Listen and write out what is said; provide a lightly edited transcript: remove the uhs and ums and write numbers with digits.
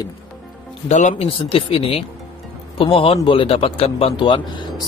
Dalam insentif ini, pemohon boleh dapatkan bantuan.